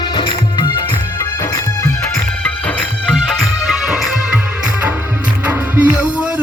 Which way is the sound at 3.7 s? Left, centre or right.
Centre.